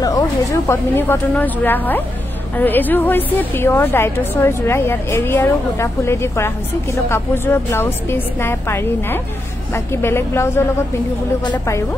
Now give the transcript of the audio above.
সেইযোৰ পদ্মিনী কটনৰ যোৰা হয় আৰু এইযোৰ হৈছে পিয়ৰ ডাইটছৰ যোৰা। ইয়াত এৰী আৰু সূতা ফুলেদি কৰা হৈছে, কিন্তু কাপোৰযোৰৰ ব্লাউজ পিচ নাই, পাৰি নাই। বাকী বেলেগ ব্লাউজৰ লগত পিন্ধো বুলি ক'লে পাৰিব।